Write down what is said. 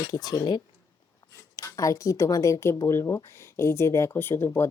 কি ছেলের। আর কি তোমাদেরকে বলবো, এই যে দেখো শুধু।